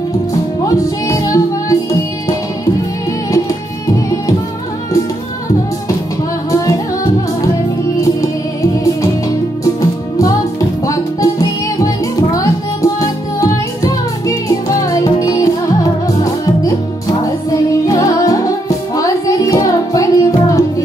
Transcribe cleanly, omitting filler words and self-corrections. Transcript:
ओ शेरा वाली पहाड़ा वाली माँ भक्त देवल मात मात आई जागे वाली रात। हाजरिया हाजरिया परवाने।